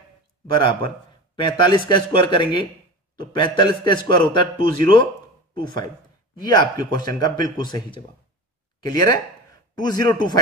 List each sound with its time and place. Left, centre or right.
0.5 s a man's voice: centre